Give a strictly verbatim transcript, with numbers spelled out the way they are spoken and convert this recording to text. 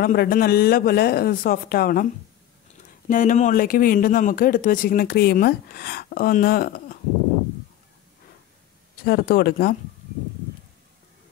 Bread നല്ലപോലെ soft ആവണം. ഇനി അതിന്റെ മുകളിലേക്ക് വീണ്ടും നമുക്ക് എടുത്തു വച്ചിരിക്കുന്ന ക്രീം ഒന്ന് ചേർത്ത് കൊടുക്കാം.